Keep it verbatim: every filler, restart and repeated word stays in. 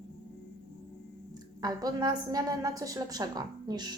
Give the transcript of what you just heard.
Albo na zmianę na coś lepszego niż